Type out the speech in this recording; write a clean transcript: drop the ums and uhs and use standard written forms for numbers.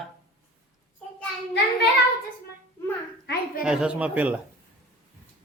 તને પહેરાવું ચશ્મા? હાલ. હા, ચશ્મા પેલા.